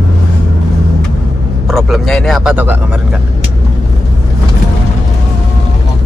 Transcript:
Problemnya ini apa toh, Kak, kemarin, Kak?